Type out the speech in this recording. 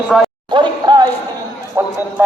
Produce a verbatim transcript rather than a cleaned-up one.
পরীক্ষায় তিনি উত্তীর্ণ।